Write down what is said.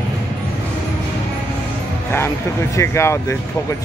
Time to go check out the Poco.